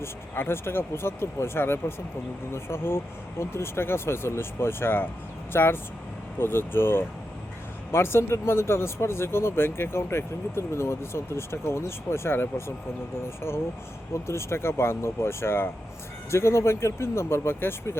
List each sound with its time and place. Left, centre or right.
0.0 s speech: left
14.1 s speech: left